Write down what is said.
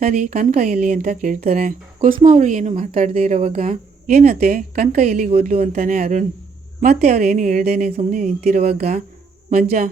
ಸರಿ, ಕನಕ ಎಲ್ಲಿ ಅಂತ ಕೇಳ್ತಾರೆ. ಕುಸುಮ ಅವರು ಏನು ಮಾತಾಡದೇ ಇರೋವಾಗ, ಏನತ್ತೆ ಕನಕ ಎಲ್ಲಿಗೆ ಹೋದ್ಲು ಅಂತಾನೆ ಅರುಣ್. ಮತ್ತೆ ಅವ್ರೇನು ಹೇಳ್ದೇನೆ ಸುಮ್ಮನೆ ನಿಂತಿರುವಾಗ ಮಂಜ.